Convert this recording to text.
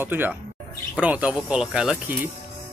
Volto já. Pronto, eu vou colocar ela aqui.